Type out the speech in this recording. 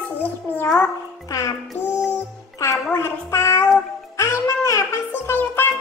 Sih, Mio, tapi kamu harus tahu. Ah, emang apa sih Kak Yuta?